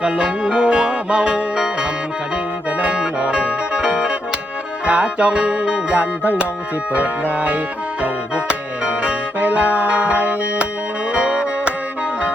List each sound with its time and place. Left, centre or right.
0.1 s music: right
9.4 s music: right